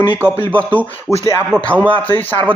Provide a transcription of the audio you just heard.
कपिलवस्तु उसले आफ्नो ठाउँमा चाहिँ।